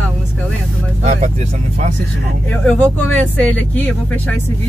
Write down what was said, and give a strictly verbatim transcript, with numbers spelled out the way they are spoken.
Música lenta, mas Ah, Patrícia, não me faça isso não. Eu, eu vou convencer ele aqui, eu vou fechar esse vídeo.